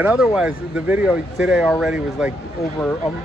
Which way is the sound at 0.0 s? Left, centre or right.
Centre.